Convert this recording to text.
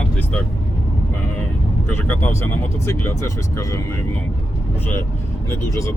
Десь так. Каже, катався на мотоциклі, а це щось, каже, не, ну, вже не дуже.